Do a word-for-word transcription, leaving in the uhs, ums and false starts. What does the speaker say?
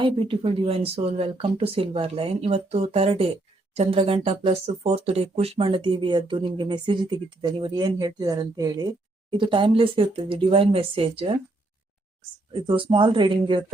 Hi beautiful divine soul, welcome to Silver Line. ಇವತ್ತು third day Chandraghanta plus fourth day Kushmanda ದೇವಿಯದ್ದು ನಿಮಗೆ message ತೆಗಿತಿದ್ದಾನೆ. ಇವರು ಏನ್ ಹೇಳ್ತಿದ್ದಾರೆ ಅಂತ ಹೇಳಿ. ಇದು ಟೈಮ್ಲೆಸ್ ಇರ್ತದೆ ಡಿವೈನ್ ಮೆಸೇಜ್. ಇದು ಸ್ಮಾಲ್ ರೀಡಿಂಗ್ ಇರ್ತದೆ.